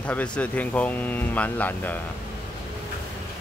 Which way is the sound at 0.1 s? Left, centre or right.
Centre.